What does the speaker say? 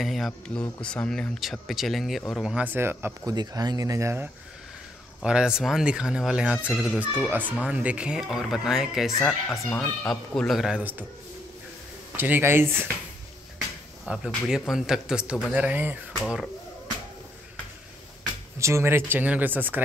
हैं आप लोगों को सामने हम छत पे चलेंगे और वहाँ से आपको दिखाएंगे नज़ारा और आसमान दिखाने वाले हैं आप सभी को दोस्तों। आसमान देखें और बताएं कैसा आसमान आपको लग रहा है दोस्तों। चलिए गाइज, आप लोग वीडियो पर तक दोस्तों बने रहें और जो मेरे चैनल को सब्सक्राइब।